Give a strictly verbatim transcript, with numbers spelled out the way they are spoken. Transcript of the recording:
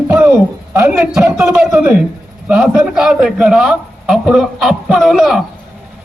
ఇప్పుడు అన్ని షరతులు పెడుతుంది. రేషన్ కార్డు ఎక్కడ? అప్పుడు అప్పుడున్న.